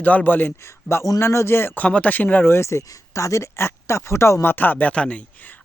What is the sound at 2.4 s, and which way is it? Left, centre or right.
Speech, left.